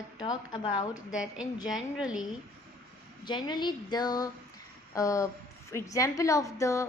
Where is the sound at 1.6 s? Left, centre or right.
Centre.